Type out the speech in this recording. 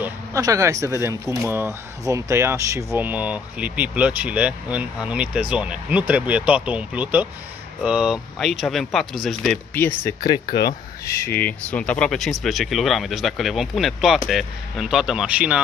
Așa că hai să vedem cum vom tăia și vom lipi plăcile în anumite zone. Nu trebuie toată umplută. Aici avem 40 de piese, cred că, și sunt aproape 15 kg, deci dacă le vom pune toate în toată mașina,